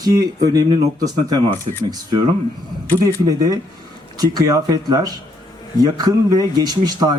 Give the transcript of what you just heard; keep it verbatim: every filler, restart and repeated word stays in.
İki önemli noktasına temas etmek istiyorum. Bu defiledeki kıyafetler yakın ve geçmiş tarih.